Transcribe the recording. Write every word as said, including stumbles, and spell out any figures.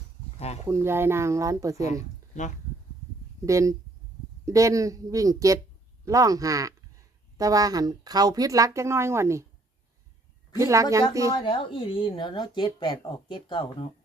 ค่ะ คุณยายนางล้านเปอร์เซ็นต์ เนาะ เด่นเด่นวิ่งเจ็ดล่องหาแต่ว่าหันเข่าพิษลักจักหน้อยงวดนี่ พิษลักหยังตี น้อยแล้วอีหลีเนาะเนาะเจ็ดแปดออกเจ็ดเก้าเนาะ